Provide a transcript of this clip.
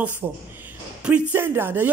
For pretender, dem.